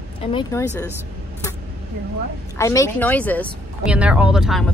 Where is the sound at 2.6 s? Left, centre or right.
Centre.